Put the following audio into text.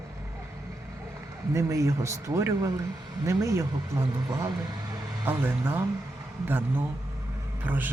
Не ми його створювали, не ми його планували, але нам дано прожити.